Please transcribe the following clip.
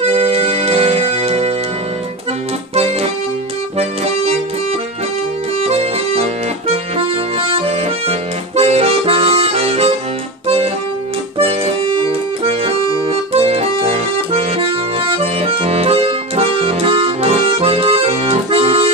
(no speech)